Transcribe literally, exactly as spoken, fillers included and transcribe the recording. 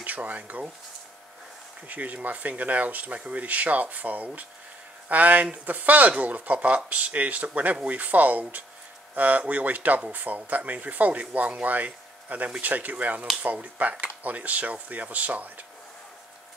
Triangle. Just using my fingernails to make a really sharp fold. And the third rule of pop-ups is that whenever we fold, uh, we always double fold. That means we fold it one way and then we take it round and fold it back on itself the other side.